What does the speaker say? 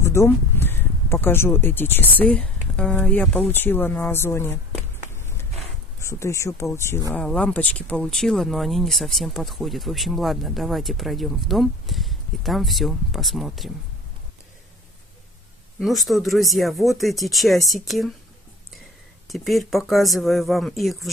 В дом, покажу эти часы. Я получила на Озоне. Что-то еще получила. А, лампочки получила, но они не совсем подходят. В общем, ладно, давайте пройдем в дом и там все посмотрим. Ну что, друзья, вот эти часики. Теперь показываю вам их.